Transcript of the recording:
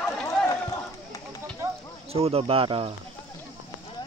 14-12।